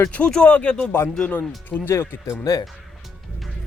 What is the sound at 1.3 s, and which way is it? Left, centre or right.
Speech, left.